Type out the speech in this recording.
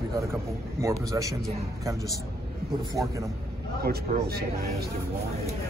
We got a couple more possessions and kind of just put a fork in them. Coach Pearl said, I asked him why.